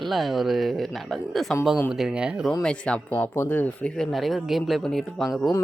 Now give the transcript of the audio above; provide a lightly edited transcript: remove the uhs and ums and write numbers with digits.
நல்லா ஒரு நடந்த சம்பவம் பார்த்துக்கங்க. ரூம் மேட்ச் தான். அப்போ வந்து ஃப்ரீ ஃபயர் நிறைய பேர் கேம் ப்ளே பண்ணிகிட்டு இருப்பாங்க. ரூம்.